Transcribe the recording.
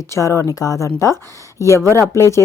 ఇచ్చారో అని కాదంట. ఎవరు అప్లై.